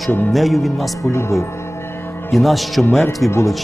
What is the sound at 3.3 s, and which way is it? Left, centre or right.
Speech, left.